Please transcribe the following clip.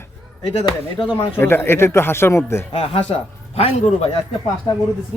এটা দেখেন, এটা তো মাংস। এটা একটু হাসার মধ্যে। হ্যাঁ, হাসা ফাইন গরু ভাই। আজকে 5টা গরু দিচ্ছি।